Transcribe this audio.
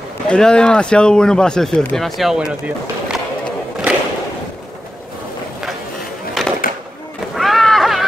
Era demasiado bueno para ser cierto. Demasiado bueno, tío.